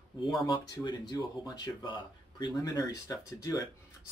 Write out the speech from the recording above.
warm up to it and do a whole bunch of preliminary stuff to do it.